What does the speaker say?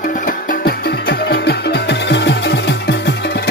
(no speech)